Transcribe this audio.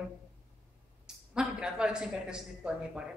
Markkinat vain yksinkertaisesti toimii paremmin.